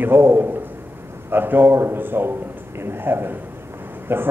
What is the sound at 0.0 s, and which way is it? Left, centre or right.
Speech, right.